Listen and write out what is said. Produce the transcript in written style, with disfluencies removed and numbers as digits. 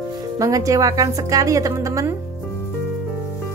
Mengecewakan sekali ya teman-teman.